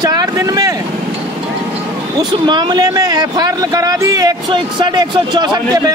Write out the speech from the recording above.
4 दिन में उस मामले में FIR करा दी 161 164 के।